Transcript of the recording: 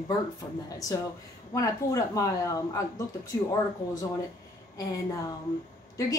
Burnt from that. So when I pulled up my, I looked up two articles on it, and they're getting